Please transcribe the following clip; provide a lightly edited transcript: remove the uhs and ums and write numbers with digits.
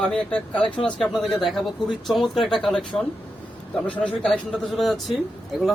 আমি একটা কালেকশন আজকে আপনাদেরকে দেখাবো, খুবই চমৎকার একটা কালেকশন। তো আমরা সরাসরি কালেকশনটাতে চলে যাচ্ছি। এগুলো।